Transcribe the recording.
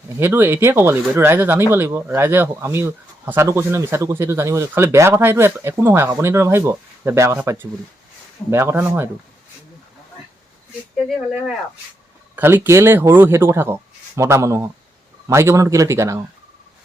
সেইটো এতিয়াই ক'ব লাগিব, এইটো ৰাইজে জানিব লাগিব। ৰাইজে আমি সঁচাটো কৈছোঁ নে মিছাটো কৈছোঁ এইটো জানিব লাগিব। খালি বেয়া কথা এইটো একো নহয়, আপুনি এইটো নাভাবিব যে বেয়া কথা পাতিছোঁ বুলি, বেয়া কথা নহয় এইটো। 20 কেজি হ'লে হয় আৰু। খালি কেলে সৰু সেইটো কথা কওক, মতা মানুহৰ, মাইকী মানুহৰ কেলে টিকা ডাঙৰ?